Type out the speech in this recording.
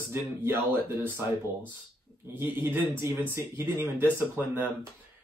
Didn't yell at the disciples. He didn't even discipline them.